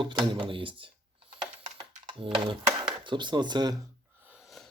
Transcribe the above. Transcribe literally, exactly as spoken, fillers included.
Питання в мене є. Е, собственно, це.